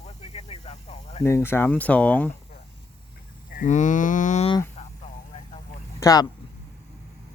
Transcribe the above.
132 ครับ